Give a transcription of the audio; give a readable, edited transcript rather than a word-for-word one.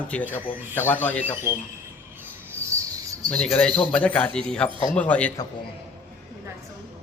เจือดครับผมจังหวัดร้อยเอ็ดครับผม วันนี้ก็ได้ชมบรรยากาศดีๆครับของเมืองร้อยเอ็ดครับผม มีหลายทรง